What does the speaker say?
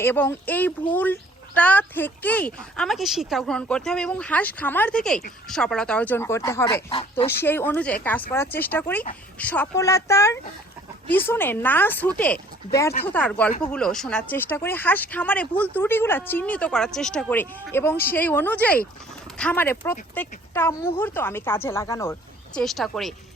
এবং এই ভুলটা থেকেই আমাকে শিক্ষা গ্রহণ করতে হবে এবং হাঁস খামার থেকেই সফলতা অর্জন করতে হবে। তো সেই অনুযায়ী কাজ করার চেষ্টা করি। সফলতার পিছনে না ছুটে ব্যর্থতার গল্পগুলো শোনার চেষ্টা করি, হাঁস খামারে ভুল ত্রুটিগুলো চিহ্নিত করার চেষ্টা করি এবং সেই অনুযায়ী খামারে প্রত্যেকটা মুহূর্ত আমি কাজে লাগানোর চেষ্টা করি।